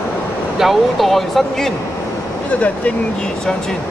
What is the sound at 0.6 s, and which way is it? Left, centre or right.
Speech, centre.